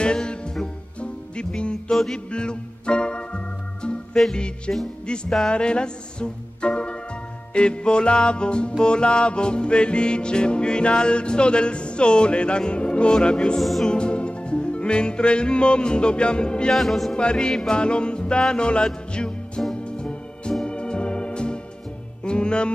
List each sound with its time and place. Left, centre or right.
0.0 s music: centre
1.9 s music: centre
2.3 s organ: centre
4.2 s music: centre
13.6 s music: centre
13.8 s music: centre
16.7 s music: centre
17.1 s music: centre
19.7 s organ: centre
22.2 s music: centre